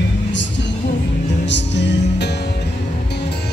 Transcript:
To understand.